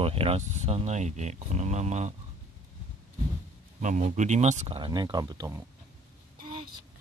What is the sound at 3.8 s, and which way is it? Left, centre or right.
Speech, right.